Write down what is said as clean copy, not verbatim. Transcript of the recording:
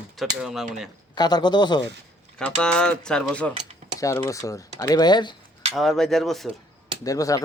চট্টগ্রাম রাঙ্গুনিয়া। কাতার কত বছর? কাতার 4 বছর। 4 বছর। আরে ভাইয়ের? আমার ভাই 1.5 বছর। 1.5 বছর।